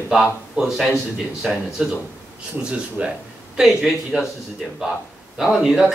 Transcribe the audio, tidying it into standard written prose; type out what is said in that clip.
8或30.3的这种数字出来，对决题到40.8，然后你要。